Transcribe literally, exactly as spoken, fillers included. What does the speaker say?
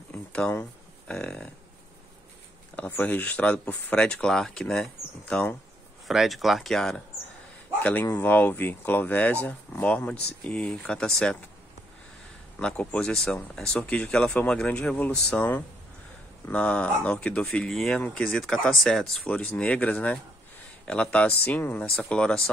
Então, é, ela foi registrada por Fred Clark, né? Então, Fred Clark Ara. Que ela envolve Clowesia, Mormodes e Catasetum na composição. Essa orquídea aqui, ela foi uma grande revolução na, na orquidofilia, no quesito catasetos, flores negras, né? Ela tá assim, nessa coloração.